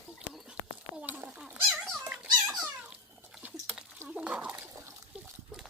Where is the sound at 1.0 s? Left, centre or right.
Right.